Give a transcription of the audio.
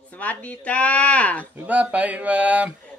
สวัสดีจ้า Hyvää päivää.